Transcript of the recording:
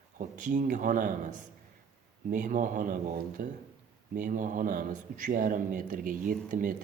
Xo'p, keyingi xonamiz mehmonxona bo'ldi. Mehmonxonamiz 3,5 metrga 7 metr.